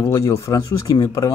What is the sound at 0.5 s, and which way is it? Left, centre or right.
Speech, left.